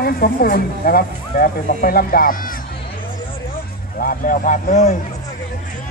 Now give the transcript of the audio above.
สมบูรณ์นะครับแต่เป็นบั้งไฟลำดาบ พลาดแล้วพลาดเลย